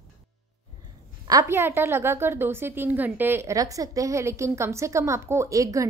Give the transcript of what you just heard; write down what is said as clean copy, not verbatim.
आप ये आटा लगाकर 2 से 3 घंटे रख सकते हैं, लेकिन कम से कम आपको 1 घंटा।